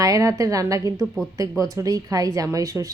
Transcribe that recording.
মায়ের হাতের রান্না কিন্তু প্রত্যেক বছরেই খাই জামাই ষষ্ঠী।